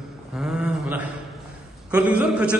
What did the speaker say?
Мына көрдүңүздөрбү, көчө.